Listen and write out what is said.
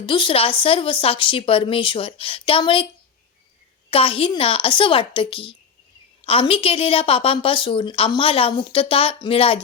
दुसरा सर्व साक्षी परमेश्वर. त्यामुळे काहींना असं वाटतं की आम्ही केलेल्या पापांपासून आम्हाला मुक्तता मिळाली.